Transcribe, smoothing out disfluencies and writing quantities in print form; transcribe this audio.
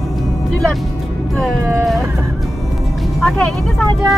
Jilat. Okey, itu sahaja.